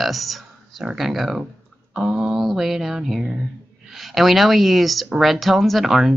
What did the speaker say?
So we're going to go all the way down here. And we know we used red tones and orange.